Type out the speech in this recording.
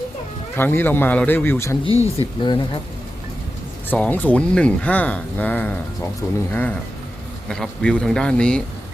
ครั้งนี้เรามาเราได้วิวชั้น 20 เลยนะครับ 2015นะ2015 นะครับ วิวทางด้านนี้